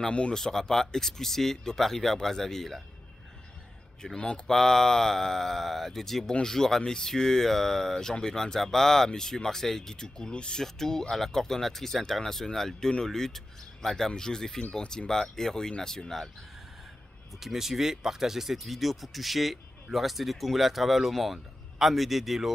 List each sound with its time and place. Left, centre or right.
0.1 s speech: left
0.4 s speech: centre
4.0 s speech: centre
10.6 s speech: centre
17.4 s speech: centre